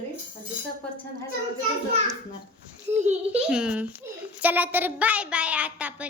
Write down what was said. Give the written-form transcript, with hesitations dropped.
पण ते सफरचंद आहे ते तसंच दिसणार. चला तर बाय बाय आता पण.